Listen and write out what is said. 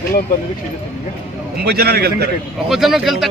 ಗೆಲ್ಲುವಂತ ನಿರೀಕ್ಷೆ ಇದೆ ನಿಮಗೆ? 9 ಜನ ಗೆಲ್ತಾರೆ. 9 ಜನ ಗೆಲ್ತಾರೆ.